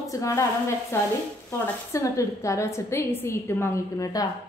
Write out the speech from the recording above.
ഉച്ചക്കാണ്ട് അടം വെച്ചാൽ തുടച്ചിങ്ങോട്ട് എടുക്കാലോ വെച്ചിട്ട് ഈ സീറ്റും വാങ്ങിക്കണം കേട്ടാ.